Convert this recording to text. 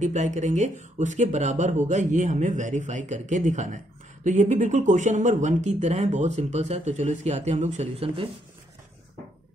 Multiply करेंगे उसके बराबर होगा, ये हमें वेरीफाई करके दिखाना है। तो ये भी बिल्कुल क्वेश्चन नंबर 1 की तरह है, बहुत सिंपल सा है। तो चलो इसके आते हैं हम लोग सोल्यूशन पे।